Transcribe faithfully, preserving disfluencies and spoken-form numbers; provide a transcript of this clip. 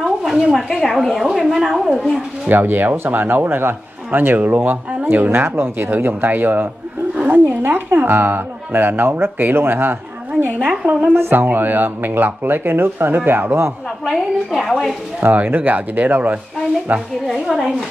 Nấu nhưng mà cái gạo dẻo em mới nấu được nha. Gạo dẻo sao mà nấu đây coi, nó nhừ luôn không? À, nó nhừ, nhừ nát luôn, chị thử dùng tay vô. Nó nhừ nát cái à, này là nấu rất kỹ luôn này ha. À, nó nhừ nát luôn nó mới. Xong rồi mình lọc lấy cái nước nước gạo đúng không? Lọc lấy nước gạo em. Rồi cái nước gạo chị để đâu rồi? Đây nước gạo chị để vào đây nè.